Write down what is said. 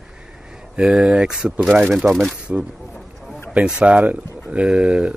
É que se poderá eventualmente pensar.